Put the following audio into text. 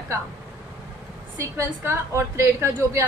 काम, सीक्वेंस का और थ्रेड का जो भी।